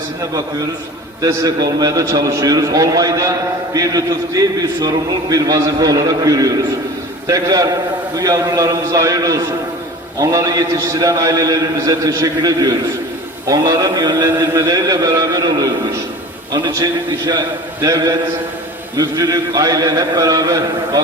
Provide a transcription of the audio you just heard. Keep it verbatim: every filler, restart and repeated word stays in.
Bakıyoruz, destek olmaya da çalışıyoruz. Olmayı da bir lütuf değil, bir sorumluluk, bir vazife olarak görüyoruz. Tekrar bu yavrularımıza hayırlı olsun. Onları yetiştiren ailelerimize teşekkür ediyoruz. Onların yönlendirmeleriyle beraber oluyor bu iş. Onun için işe devlet, müftülük, aile hep beraber.